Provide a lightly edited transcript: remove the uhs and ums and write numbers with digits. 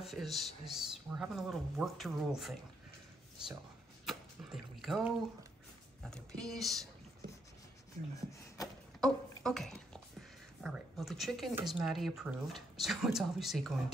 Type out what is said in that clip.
Is we're having a little work to rule thing. So there we go. Another piece. Oh, okay. All right. Well, the chicken is Maddie approved, so it's obviously going